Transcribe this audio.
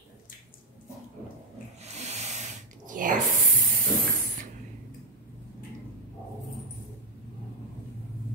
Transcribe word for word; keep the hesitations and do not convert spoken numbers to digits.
Yes.